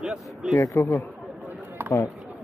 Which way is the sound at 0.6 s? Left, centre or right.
Left.